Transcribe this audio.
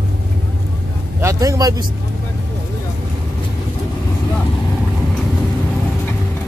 I think it might be.